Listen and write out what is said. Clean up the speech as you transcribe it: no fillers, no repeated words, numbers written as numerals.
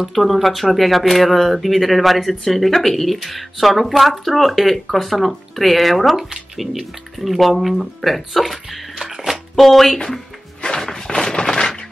Dove faccio la piega per dividere le varie sezioni dei capelli. Sono 4 e costano 3 euro, quindi un buon prezzo. Poi